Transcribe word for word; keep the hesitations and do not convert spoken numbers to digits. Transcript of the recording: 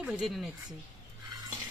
ভেজে নিচ্ছি।